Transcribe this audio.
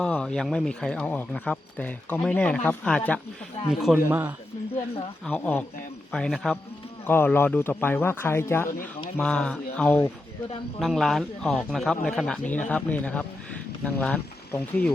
ก็ยังไม่มีใครเอาออกนะครับ แต่ก็ไม่แน่นะครับ อาจจะมีคนมา 1 เดือนเหรอ เอาออกไปนะครับ ก็รอดูต่อไปว่าใครจะมาเอา นั่งร้านออกนะครับ ในขณะนี้นะครับนี่นะครับ นั่งร้านตรงที่อยู่